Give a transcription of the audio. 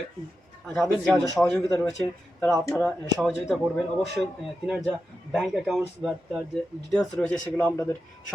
যাদের যা যা সহযোগিতা রয়েছে তারা আপনারা সহযোগিতা করবেন অবশ্যই। তিনার যা ব্যাঙ্ক অ্যাকাউন্টস বা তার যে ডিটেলস রয়েছে সেগুলো আপনাদের।